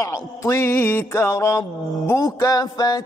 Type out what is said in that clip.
يعطيك ربك.